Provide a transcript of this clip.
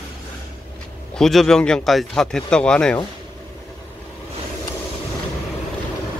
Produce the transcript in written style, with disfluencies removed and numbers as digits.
구조 변경까지 다 됐다고 하네요.